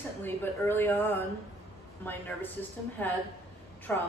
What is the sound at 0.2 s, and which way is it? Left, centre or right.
Speech, centre.